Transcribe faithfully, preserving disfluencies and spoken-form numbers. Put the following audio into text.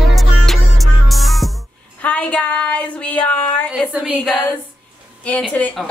Hi guys, we are It's Amigas. And today, oh.